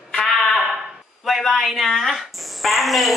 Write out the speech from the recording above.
ครับ ไวๆนะ แป๊บหนึ่ง